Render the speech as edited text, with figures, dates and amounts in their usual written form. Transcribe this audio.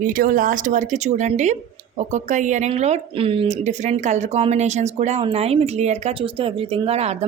Video last వరకు చూడండి. ఒక్కొక్క ఇయర్ రింగ్లో different colour combinations కూడా ఉన్నాయి. మీకు క్లియర్గా చూస్తే ఎవ్రీథింగ్ కూడా అర్థం.